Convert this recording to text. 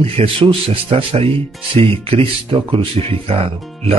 Jesús, ¿estás ahí? Sí, Cristo crucificado. La